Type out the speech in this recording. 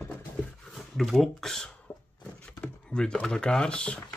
The box with other cars.